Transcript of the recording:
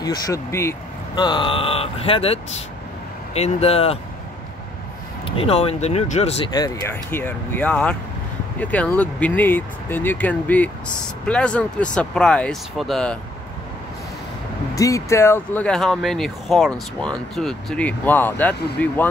You should be headed in the, you know, in the New Jersey area. Here we are. You can look beneath and you can be pleasantly surprised for the detailed. Look at how many horns. 1, 2, 3. Wow, that would be